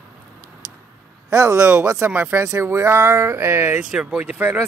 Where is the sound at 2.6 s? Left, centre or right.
Right.